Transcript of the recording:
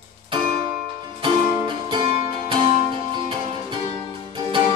(no speech)